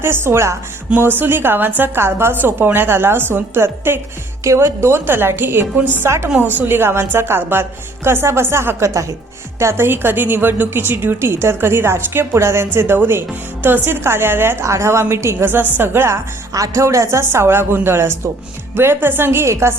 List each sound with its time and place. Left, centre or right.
0.0 s a woman's voice: right